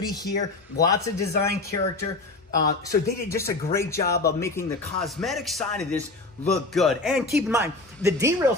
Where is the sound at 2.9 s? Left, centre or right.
Centre.